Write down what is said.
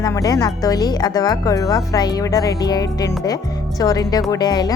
നമ്മുടെ നത്തോലി അഥവാ കൊഴുവ ഫ്രൈ ഇവിടെ റെഡി ആയിട്ടുണ്ട്. ചോറിന്റെ കൂടെ ആയാലും.